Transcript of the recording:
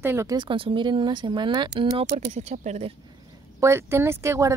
Y lo quieres consumir en una semana, no, porque se echa a perder. Pues tienes que guardar.